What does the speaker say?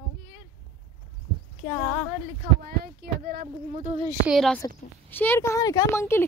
क्या? यहाँ पर लिखा हुआ है कि अगर आप घूमो तो फिर शेर आ सकते हैं। शेर कहाँ लिखा है? मंकी।